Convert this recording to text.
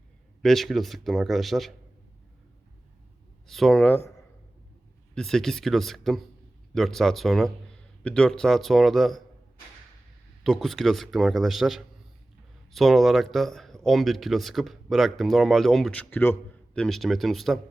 5 kilo sıktım arkadaşlar. Sonra bir 8 kilo sıktım 4 saat sonra. Bir 4 saat sonra da 9 kilo sıktım arkadaşlar. Son olarak da 11 kilo sıkıp bıraktım. Normalde 10,5 kilo demişti Metin Usta.